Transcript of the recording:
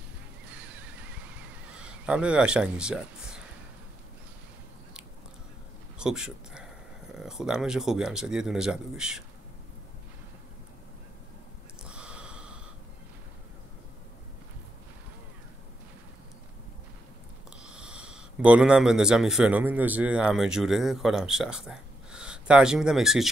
حمله قشنگی زد، خوب شد. خود damage خوبی هم زد، یه دونه زد روش. Balloon هم بندازم inferno میندازه، همه جوره کارم سخته. ترجیح می‌دم اکسیر.